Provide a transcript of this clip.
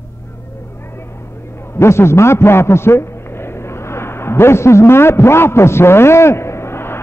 This is my prophecy. This is my prophecy.